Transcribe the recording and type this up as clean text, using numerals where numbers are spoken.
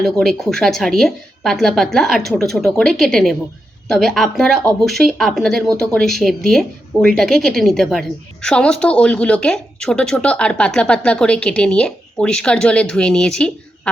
ভালো করে খোসা ছাড়িয়ে পাতলা পাতলা আর ছোট ছোট করে কেটে নেব। তবে আপনারা অবশ্যই আপনাদের মতো করে শেপ দিয়ে ওলটাকে কেটে নিতে পারেন। সমস্ত ওলগুলোকে ছোট ছোট আর পাতলা পাতলা করে কেটে নিয়ে পরিষ্কার জলে ধুয়ে নিয়েছি।